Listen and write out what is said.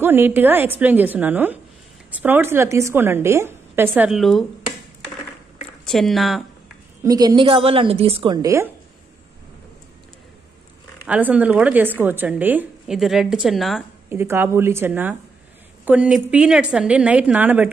నీట్గా ఎక్స్ప్లెయిన్ చేస్తున్నాను. స్ప్రౌట్స్ ఇలా తీసుకోండి. పెసర్లు, చెన్న, మీకు ఎన్ని కావాలో అన్ని తీసుకోండి. అలసందలు కూడా చేసుకోవచ్చండి. ఇది రెడ్ చెన్న, ఇది కాబూలీ చెన్న. కొన్ని పీనట్స్ అండి నైట్ నానబెట్టు.